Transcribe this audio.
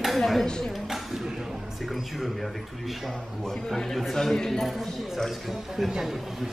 C'est comme tu veux, mais avec tous les chiens au milieu de salle, ça risque d'être un peu compliqué.